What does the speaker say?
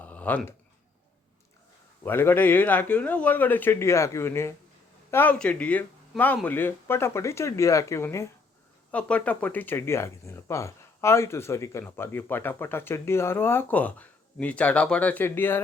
ಅಂದ. ಒಳಗಡೆ ಏನು ಹಾಕಿವ್ನಿ? ಒಳಗಡೆ ಚಡ್ಡಿ ಹಾಕಿವ್ನಿ. ಯಾವ ಚಡ್ಡಿ? ಮಾಮೂಲಿ ಪಟಪಟಿ ಚಡ್ಡಿ ಹಾಕಿವ್ನಿ. ಆ ಪಟಪಟಿ ಚಡ್ಡಿ ಹಾಕಿದ್ದೀನಪ್ಪ. ಆಯಿತು, ಸರಿ ಕಣಪ್ಪ, ನೀ ಪಟ ಪಟ ಚಡ್ಡಿ ಯಾರು ಹಾಕೋ, ನೀ ಚಟಪಟ ಚಡ್ಡಿ ಯಾರು.